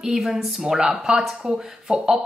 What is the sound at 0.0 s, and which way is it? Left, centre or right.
Speech, centre.